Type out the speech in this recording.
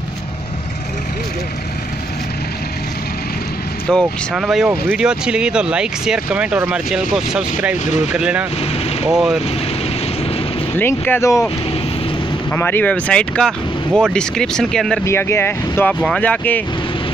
तो किसान भाइयों, वीडियो अच्छी लगी तो like, share, comment और हमारे चैनल को सब्सक्राइब ज़रूर कर लेना। और लिंक है जो हमारी वेबसाइट का वो डिस्क्रिप्शन के अंदर दिया गया है, तो आप वहां जाके।